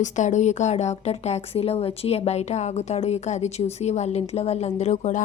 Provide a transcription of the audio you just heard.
పిలుస్తాడు. ఇక ఆ డాక్టర్ టాక్సీలో వచ్చి బయట ఆగుతాడు. ఇక అది చూసి వాళ్ళ ఇంట్లో వాళ్ళందరూ కూడా.